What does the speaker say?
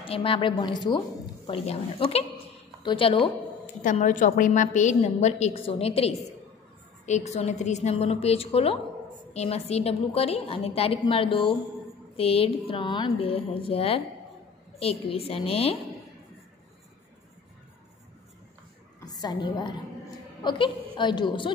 એમાં આપણે ભણીશું પર્યાવરણ. ઓકે, તો ચાલો તમારી ચોપડીમાં પેજ નંબર 130, 130 નંબરનું પેજ ખોલો. એમાં CW કરી અને તારીખ મારી દો 13/3/2021 અને શનિવાર. ઓકે, હવે જુઓ શું.